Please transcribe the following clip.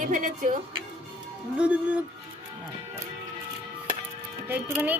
ফেলেছো। এটা একটুখানি।